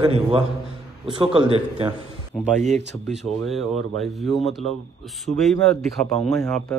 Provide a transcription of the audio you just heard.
नहीं हुआ, उसको कल देखते हैं। भाई 1:26 हो गए और भाई व्यू मतलब सुबह ही मैं दिखा पाऊंगा यहाँ पे।